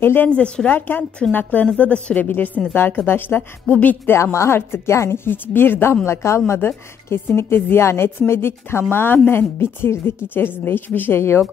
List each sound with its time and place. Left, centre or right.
0.0 s a woman's voice: left
0.4 s a woman's voice: centre
4.1 s a woman's voice: left